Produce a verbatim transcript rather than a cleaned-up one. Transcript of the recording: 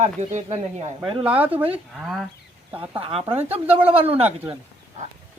બહાર ગયો તો એટલે નહીં આવ્યો. બૈરું લાવ્યો તું ભાઈ? હા. તો આ તો આપણને ચમ દબડવાનું ના કીધું એને?